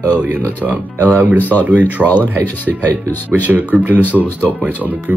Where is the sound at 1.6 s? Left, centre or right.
Right.